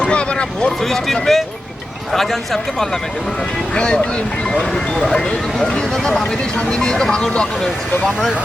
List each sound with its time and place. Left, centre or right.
0.0 s vehicle: left
0.9 s speech: centre
3.8 s speech: left
4.5 s speech: centre
5.6 s speech: left